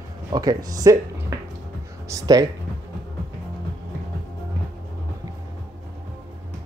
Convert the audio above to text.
Okay, sit, stay.